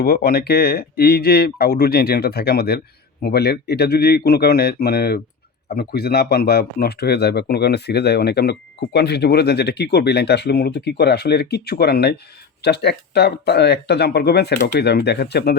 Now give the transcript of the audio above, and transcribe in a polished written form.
অনেকে এই যে আউটডোর যে অ্যান্টেনাটা থাকে আমাদের মোবাইলের, এটা যদি কোনো কারণে মানে আপনি খুঁজে না পান বা নষ্ট হয়ে যায় বা কোনো কারণে ছিঁড়ে যায়, অনেকে আমরা খুব কনফিউজ করে যান যে এটা কী করবে, এই লাইনটা আসলে মূলত কী করে। আসলে এটা কিচ্ছু করার নাই, জাস্ট একটা একটা জাম্পার করবেন, সেট হয়ে যাবে। আমি দেখাচ্ছি আপনাদের।